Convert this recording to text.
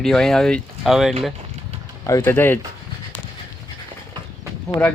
Video અહીંયા આવે એટલે આવી તો જાય જ. હું.